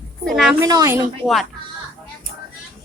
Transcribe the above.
ซื้อน้ำให้หน่อยหนึ่งขวด